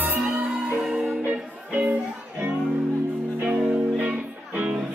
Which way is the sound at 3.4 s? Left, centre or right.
Right.